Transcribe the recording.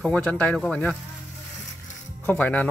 Không có chắn tay đâu các bạn nhé. Không phải là.